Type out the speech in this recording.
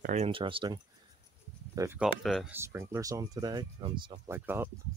Very interesting. They've got the sprinklers on today and stuff like that.